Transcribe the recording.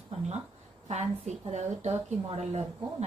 பண்ணலாம். ஃபேன்சி, அதாவது டர்க்கி மாடலில் இருக்கும்.